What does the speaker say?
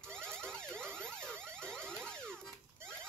(no speech)